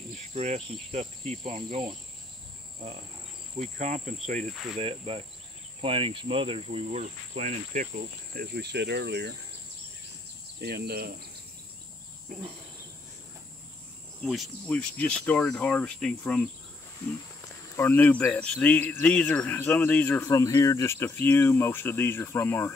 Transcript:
And stress and stuff to keep on going. We compensated for that by planting some others. We were planting pickles, as we said earlier, and we've just started harvesting from our new beds. Some of these are from here, just a few. Most of these are from our